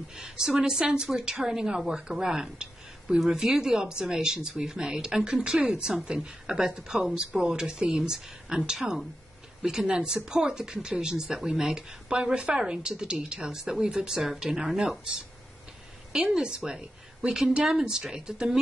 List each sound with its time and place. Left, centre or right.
0.1 s a woman's voice: centre